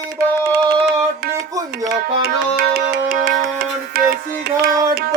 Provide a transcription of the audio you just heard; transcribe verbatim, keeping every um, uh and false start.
বট নিকুঞ্জ কানন Keshighat.